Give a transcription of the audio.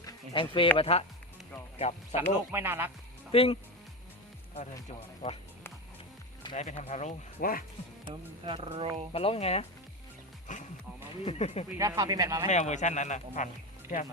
แองเฟปะทะ กับสัตว์โลก ไม่น่ารัก ปิง ก็เทิร์นจั่ว วะ ได้เป็นทำทาโร่ ว้า ทาโร่ มันร้องยังไงนะ ได้พาไปแมทมาไหม ไม่เอาเวอร์ชันนั้นนะผ่าน